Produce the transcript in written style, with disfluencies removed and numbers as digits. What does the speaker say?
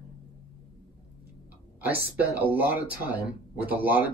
I spent a lot of time with a lot of